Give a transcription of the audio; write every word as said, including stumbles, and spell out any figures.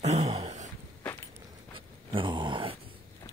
Ja.